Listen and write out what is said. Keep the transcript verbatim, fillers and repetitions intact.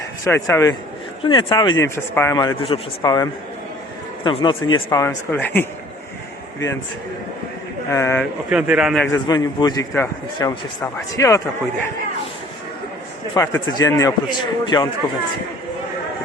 Wczoraj cały, że nie cały dzień przespałem, ale dużo przespałem. Potem w nocy nie spałem z kolei, więc e, o piątej rano, jak zadzwonił budzik, to nie chciałem się wstawać. Jutro pójdę. Otwarte codziennie oprócz piątku, więc.